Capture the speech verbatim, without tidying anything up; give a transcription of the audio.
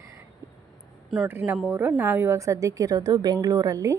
ನೋಡಿರಿ ನಮ್ಮೂರು. ನಾವು ಇವಾಗ ಸದ್ಯಕ್ಕಿರೋದು ಬೆಂಗಳೂರಲ್ಲಿ.